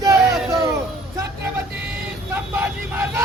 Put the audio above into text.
Chhatrapati Sambhaji Maharaj.